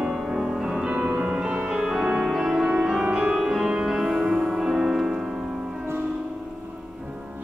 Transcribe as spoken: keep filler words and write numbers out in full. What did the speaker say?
(no speech)